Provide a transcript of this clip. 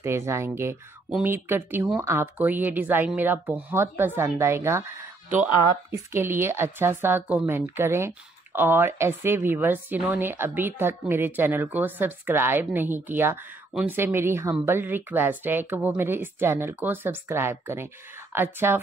जाएंगे। उम्मीद करती हूँ आपको ये डिज़ाइन मेरा बहुत पसंद आएगा, तो आप इसके लिए अच्छा सा कमेंट करें। और ऐसे व्यूवर्स जिन्होंने अभी तक मेरे चैनल को सब्सक्राइब नहीं किया, उनसे मेरी हम्बल रिक्वेस्ट है कि वो मेरे इस चैनल को सब्सक्राइब करें। अच्छा।